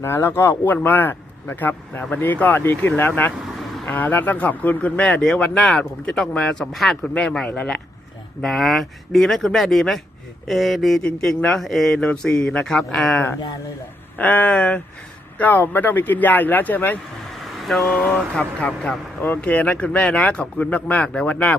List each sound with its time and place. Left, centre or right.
0.0 s speech: left
8.4 s speech: centre
14.2 s speech: centre
17.6 s speech: centre
18.6 s speech: centre